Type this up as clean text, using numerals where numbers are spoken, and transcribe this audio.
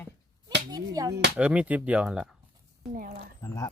มีติ๊บเดียว เออ มีติ๊บเดียวหั่นล่ะ แนวละ นั่นละ